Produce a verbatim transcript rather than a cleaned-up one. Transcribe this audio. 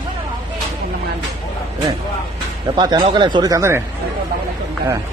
นี่ เดี๋ยวป้าแตนเราก็ไลฟ์สดด้วยกันซะเนี่ย อ่า